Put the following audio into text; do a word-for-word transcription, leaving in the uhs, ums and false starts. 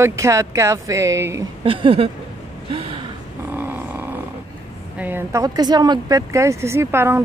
Cat Cafe. Oh. Ayan. Takot kasi ako mag-pet, guys, kasi parang